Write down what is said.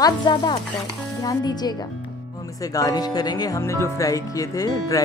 ज़्यादा आता है, ध्यान दीजिएगा। हम इसे गार्निश करेंगे। हमने जो फ्राई किए थे ड्राई।